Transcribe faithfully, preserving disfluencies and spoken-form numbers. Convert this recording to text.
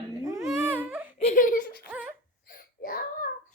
Ya.